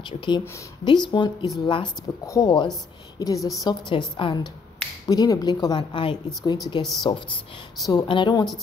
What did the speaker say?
Okay, this one is last because it is the softest, and within a blink of an eye it's going to get soft. So, and I don't want it.